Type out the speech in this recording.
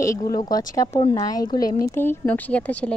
এগুলো গজ কাপড় না, এগুলো এমনিতেই নকশিকাঁথা সেলাই।